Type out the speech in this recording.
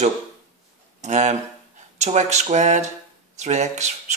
Up. 2x squared, 3x.